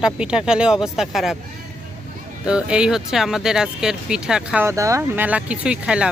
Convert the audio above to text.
পিঠা খেলে অবস্থা খারাপ। তো এই হচ্ছে আমাদের আজকের পিঠা খাওয়া দাওয়া। মেলা কিছুই খাইলাম।